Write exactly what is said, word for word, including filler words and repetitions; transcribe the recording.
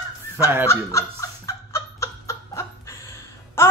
Fabulous.